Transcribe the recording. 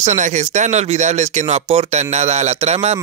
Personajes tan olvidables que no aportan nada a la trama.